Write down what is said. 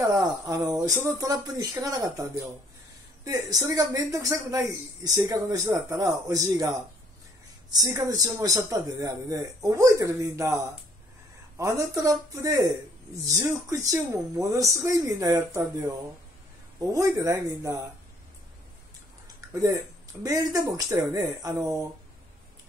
から、そのトラップに引っかからなかったんだよ。で、それがめんどくさくない性格の人だったら、おじいが追加の注文しちゃったんだよね、あれね。覚えてるみんな。あのトラップで重複注文ものすごいみんなやったんだよ。覚えてないみんな。で、メールでも来たよね。